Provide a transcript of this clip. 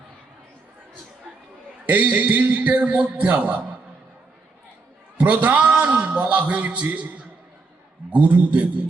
এই তিনটের মধ্যে আবার প্রধান বলা হয়েছে গুরুদেব।